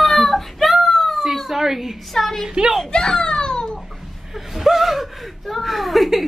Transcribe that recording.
No! Say sorry. Sorry. No! No! No!